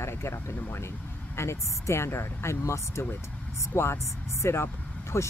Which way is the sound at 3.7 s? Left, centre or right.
Left.